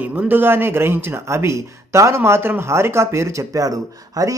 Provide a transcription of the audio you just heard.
ముందుగానే గ్రహించిన అభి తాను మాత్రం హారిక పేరు చెప్పాడు. హరి.